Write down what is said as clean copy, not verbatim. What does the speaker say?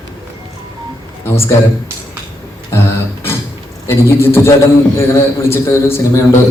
നമസ്കാരം. എനിക്ക് ജിത്തു ചേട്ടൻ ഇങ്ങനെ വിളിച്ചിട്ട് ഒരു സിനിമയുണ്ട്.